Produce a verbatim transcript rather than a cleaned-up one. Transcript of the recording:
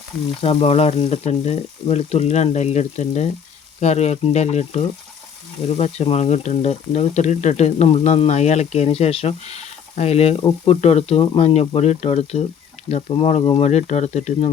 സബോള ഒരെണ്ണം, വെളുത്തുള്ളി രണ്ടല്ലി എടുത്തിട്ടുണ്ട്, കറിവേപ്പിന്റെ ഇല ഇട്ടു, ഒരു പച്ചമുളക് ഇട്ടിട്ടുണ്ട്. ഇത് ഇത്രയും ഇട്ടിട്ട് നമ്മൾ നന്നായി ഇളക്കിയതിന് ശേഷം അതിൽ ഉപ്പിട്ട് കൊടുത്തു, മഞ്ഞൾപ്പൊടി ഇട്ട് കൊടുത്തു, ഇതപ്പം മുളകും പൊടി ഇട്ട് കൊടുത്തിട്ട്.